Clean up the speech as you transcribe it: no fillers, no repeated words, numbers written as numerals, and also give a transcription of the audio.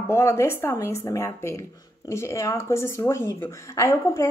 Bola desse tamanho assim na minha pele. É uma coisa assim horrível. Aí eu comprei.